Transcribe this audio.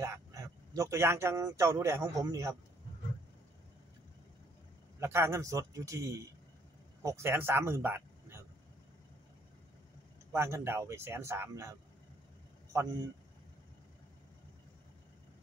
นะครับ ยกตัวอย่างจังเจ้าหนูแดงของผมนี่ครับ ราคาเงินสดอยู่ที่630,000 บาทนะครับ วางเงินดาวน์ไป130,000นะครับ ผ่อน